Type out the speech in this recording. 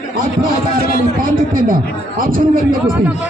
8 4 वाली 5-3। अब शुरू करिए कुश्ती।